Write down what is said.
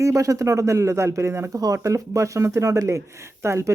ഈ ഭക്ഷണത്തിനോടൊന്നുമല്ലല്ലോ താല്പര്യം, നിനക്ക് ഹോട്ടൽ ഭക്ഷണത്തിനോടല്ലേ താല്പര്യം.